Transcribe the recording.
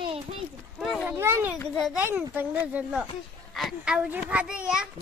Na sakla ni kazat eina tangda zatlo. Au ji phāda ya.